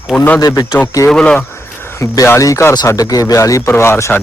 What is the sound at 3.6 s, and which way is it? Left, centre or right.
Speech, left.